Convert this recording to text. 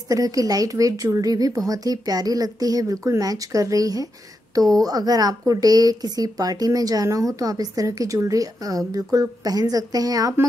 इस तरह की light weight jewellery भी बहुत ही प्यारी लगती है, बिल्कुल मैच कर रही है। तो अगर आपको डे किसी पार्टी में जाना हो तो आप इस तरह की ज्वेलरी बिल्कुल पहन सकते हैं आप।